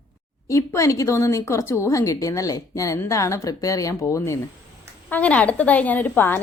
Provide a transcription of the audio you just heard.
ഇപ്പോൾ എനിക്ക് തോന്നുന്നു നിങ്ങൾക്ക് കുറച്ച് ഊഹം കിട്ടിയെന്നല്ലേ ഞാൻ എന്താണ് പ്രിപ്പയർ ചെയ്യാൻ പോകുന്നതെന്ന്. അങ്ങനെ അടുത്തതായി ഞാനൊരു പാൻ.